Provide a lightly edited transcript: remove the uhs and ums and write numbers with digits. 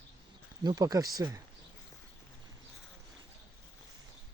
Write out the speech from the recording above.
Ну, поки все.